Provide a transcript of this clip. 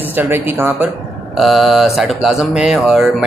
चल रही थी कहाँ पर, साइटोप्लाज्म में, और।